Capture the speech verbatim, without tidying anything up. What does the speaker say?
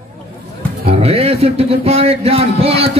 Resep cukup baik dan bola.